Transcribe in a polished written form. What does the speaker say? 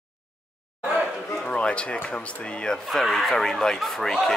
Right, here comes the very, very late free kick.